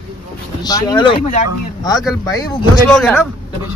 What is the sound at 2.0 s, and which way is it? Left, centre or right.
Speech, centre.